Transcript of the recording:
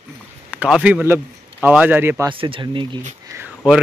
काफ़ी मतलब आवाज़ आ रही है पास से झरने की। और।